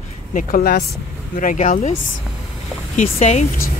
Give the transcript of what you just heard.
Nicolas Meirelles. He saved.